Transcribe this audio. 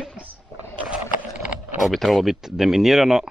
Ovo bi trebalo biti deminirano.